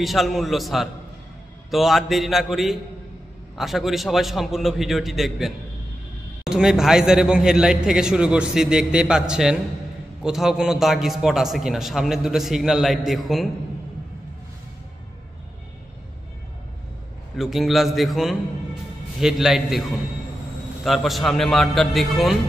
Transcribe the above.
বিশাল মূল্য ছাড়। তো আর দেরি না করি, আশা করি সবাই সম্পূর্ণ ভিডিওটি দেখবেন। প্রথমে ভাইজার এবং হেডলাইট থেকে শুরু করছি। দেখতেই পাচ্ছেন কোথাও কোনো দাগ স্পট আছে কিনা। সামনের দুটো সিগন্যাল লাইট দেখুন, লুকিং গ্লাস দেখুন, হেডলাইট দেখুন, তারপর সামনে মাঠগার্ড দেখুন।